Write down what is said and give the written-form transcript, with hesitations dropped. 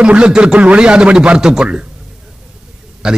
உள்ளத்திற்குள் நுழையாதபடி பார்த்துக்கொள். அது.